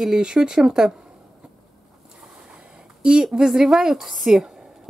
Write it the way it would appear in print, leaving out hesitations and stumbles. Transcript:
или еще чем-то. И вызревают все.